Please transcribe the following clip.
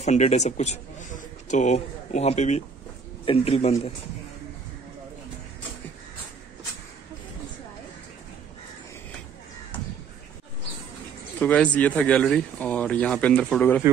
Funded है सब कुछ, तो वहाँ पे भी एंट्री बंद है। तो गाइज ये था गैलरी और यहाँ पे अंदर फोटोग्राफी।